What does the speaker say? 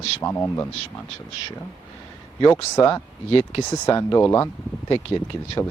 Danışman, 10 danışman çalışıyor. Yoksa yetkisi sende olan tek yetkili çalışan.